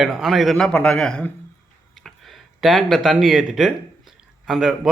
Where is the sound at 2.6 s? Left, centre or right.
Centre.